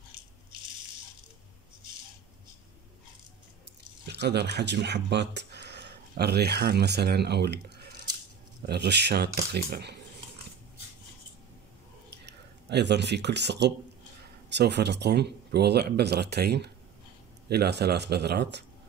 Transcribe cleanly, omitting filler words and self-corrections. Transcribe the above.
بقدر حجم حبات الريحان مثلا أو الرشاد تقريبا. أيضا في كل ثقب سوف نقوم بوضع بذرتين إلى 3 بذرات.